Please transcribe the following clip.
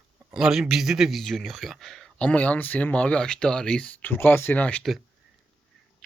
Kardeşim bizde de vizyon yok ya. Ama yalnız senin mavi açtı ha reis. Turkuaz seni açtı.